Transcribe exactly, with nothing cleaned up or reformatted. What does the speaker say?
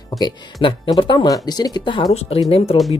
Oke, nah yang pertama di sini kita harus rename terlebih